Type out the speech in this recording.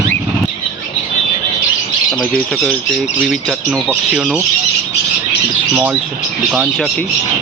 તમે જોઈ શકો છો, એક વિવિધ જાતનું પક્ષીઓનું સ્મોલ દુકાન છે આખી.